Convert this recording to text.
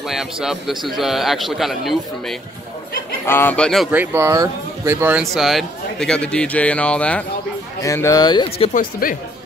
Lamps up. This is actually kind of new for me. But no, great bar inside. They got the DJ and all that. And yeah, it's a good place to be.